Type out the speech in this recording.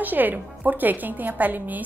Porque quem tem a pele mista